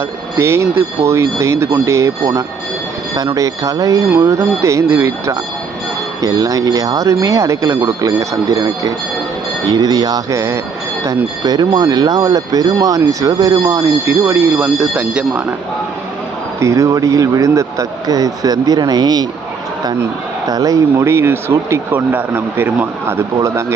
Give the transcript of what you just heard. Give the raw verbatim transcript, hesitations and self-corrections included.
தேய்ந்து போய் தேய்ந்து கொண்டே போனான். தன்னுடைய கலை முழுதும் தேய்ந்து விட்டான். எல்லாம் யாருமே அடைக்கலம் கொடுக்கலங்க சந்திரனுக்கு. இறுதியாக தன் பெருமான், எல்லாம் வல்ல பெருமானின் சிவபெருமானின் திருவடியில் வந்து தஞ்சமானான். திருவடியில் விழுந்த தக்க சந்திரனை தன் தலைமுடியில் சூட்டி கொண்டார் நம் பெருமான். அதுபோல தாங்க.